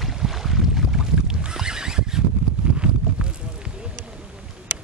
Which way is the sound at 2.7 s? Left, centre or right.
Right.